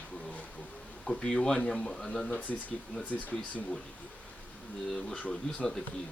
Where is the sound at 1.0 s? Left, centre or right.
Centre.